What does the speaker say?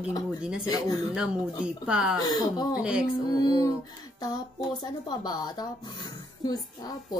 Naging moody na, sira ulo na, moody pa, complex, oo. Tapos, ano pa ba? Tapos,